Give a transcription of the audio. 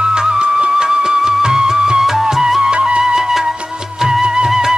(no speech)